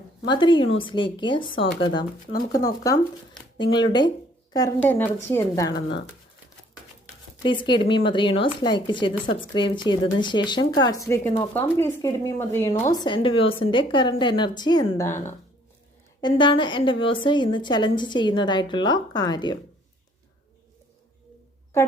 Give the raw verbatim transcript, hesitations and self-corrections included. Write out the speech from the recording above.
Mother യൂണിവേഴ്സിലേക്ക് സ്വാഗതം. നമുക്ക് നോക്കാം നിങ്ങളുടെ കറണ്ട് എനർജി എന്താണെന്ന്. Please guide me Mother Universe. Like ചെയ്ത് സബ്സ്ക്രൈബ് ചെയ്തതിന് ശേഷം കാർഡ്സിലേക്ക് നോക്കാം. Please guide me Mother Universe. എന്റെ വ്യൂവേഴ്സിന്റെ കറണ്ട് എനർജി എന്താണ്? എന്താണ് എന്റെ വ്യൂവേഴ്സ് ഇന്ന് ചലഞ്ച് ചെയ്യുന്നതായിട്ടുള്ള കാര്യം?